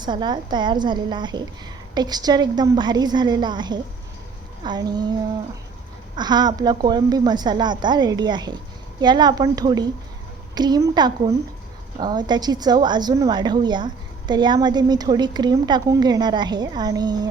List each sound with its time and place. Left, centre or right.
0.0 s a woman's voice: centre
6.1 s a woman's voice: centre